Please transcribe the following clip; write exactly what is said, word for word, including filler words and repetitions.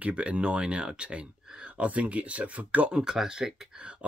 Give it a nine out of ten. I think it's a forgotten classic.